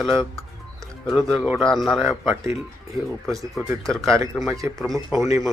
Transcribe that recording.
रुद्रगौडा अण्णाराय पाटील हे उपस्थित होते. तर कार्यक्रमाचे प्रमुख पाहुणे म्हणून.